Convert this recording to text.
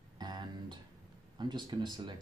And I'm just going to select